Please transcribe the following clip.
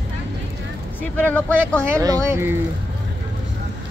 Sí, pero no puede cogerlo, Thank you.